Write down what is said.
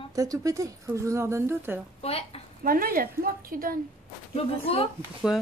T'as tout pété? Faut que je vous en redonne d'autres alors. Ouais. Maintenant, il y a que moi que tu donnes. Bah pourquoi? Pourquoi?